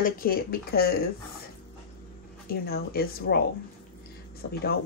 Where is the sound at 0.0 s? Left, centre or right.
Left.